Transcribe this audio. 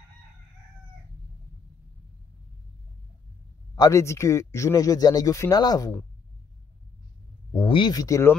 A vle di ke jounen jodi a nèg yo fin al avè w. Wi, Vitelòm.